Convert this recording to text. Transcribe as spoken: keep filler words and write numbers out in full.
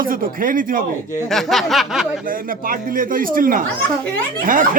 তো খেয়ে নিতে হবে না, পাট দিলে তো স্টিল না। হ্যাঁ।